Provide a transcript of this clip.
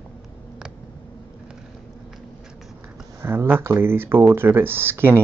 Luckily these boards are a bit skinny.